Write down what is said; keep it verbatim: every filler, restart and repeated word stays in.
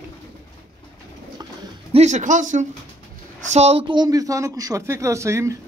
Neyse kalsın. Sağlıklı on bir tane kuş var. Tekrar sayayım.